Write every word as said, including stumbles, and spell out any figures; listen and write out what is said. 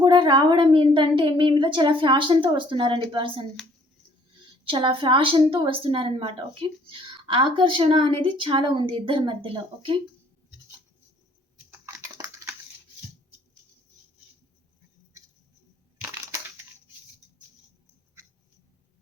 కూడా రావడం ఏంటంటే మీ మీద చాలా ఫ్యాషన్తో వస్తున్నారండి పర్సన్. చాలా ఫ్యాషన్తో వస్తున్నారనమాట. ఓకే. ఆకర్షణ అనేది చాలా ఉంది ఇద్దరి మధ్యలో. ఓకే.